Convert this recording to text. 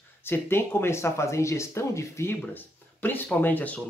Você tem que começar a fazer ingestão de fibras, principalmente a